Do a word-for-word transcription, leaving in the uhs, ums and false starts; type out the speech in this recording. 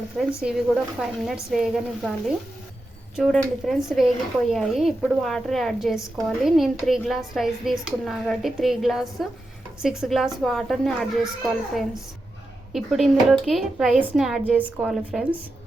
Friends, ఇవి కూడా ఒక ఫైవ్ మినిట్స్ వేగనివ్వాలి. చూడండి ఫ్రెండ్స్, వేగిపోయాయి. ఇప్పుడు వాటర్ యాడ్ చేసుకోవాలి. నేను three glass rice తీసుకున్నా కాబట్టి three glass six glass వాటర్ని యాడ్ చేసుకోవాలి ఫ్రెండ్స్. ఇప్పుడు ఇందులోకి రైస్ని యాడ్ చేసుకోవాలి ఫ్రెండ్స్.